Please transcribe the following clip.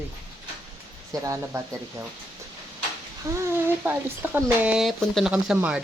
Sira na battery health. Hi! Paalis na kami. Punta na kami sa Mar.